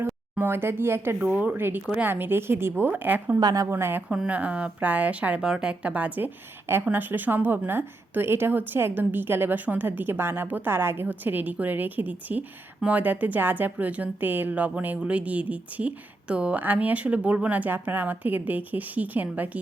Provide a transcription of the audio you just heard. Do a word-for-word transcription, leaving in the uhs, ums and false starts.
ময়দা দিয়ে একটা do ready করে আমি রেখে দিব। এখন বানাবো না, এখন প্রায় সাড়ে বারোটা একটা বাজে, এখন আসলে সম্ভব না। তো এটা হচ্ছে একদম বিকালে বা সন্ধ্যার দিকে বানাবো, তার আগে হচ্ছে রেডি করে রেখে দিচ্ছি। ময়দাতে যা যা প্রয়োজন তেল, লবণ এগুলোই দিয়ে দিচ্ছি। তো আমি আসলে বলবো না যে আপনারা আমার থেকে দেখে শিখেন বা কি।